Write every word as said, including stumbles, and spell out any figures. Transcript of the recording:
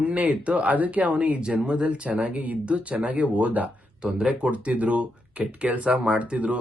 ಪುಣ್ಯ ಇತ್ತು, ಅದಕ್ಕೆ ಅವನು ಈ ಜನ್ಮದಲ್ಲಿ ಚೆನ್ನಾಗಿ ಇದ್ದು ಚೆನ್ನಾಗಿ ಹೋದ. ತೊಂದರೆ ಕೊಡ್ತಿದ್ರು, ಕೆಟ್ಟ ಕೆಲ್ಸ ಮಾಡ್ತಿದ್ರು.